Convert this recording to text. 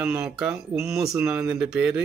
നോക്കാം. ഉമ്മൂസ് എന്നാണ് ഇതിന്റെ പേര്.